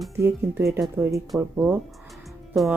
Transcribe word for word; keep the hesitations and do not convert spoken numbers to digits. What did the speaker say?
দিয়ে কিন্তু এটা তৈরি করব। তো।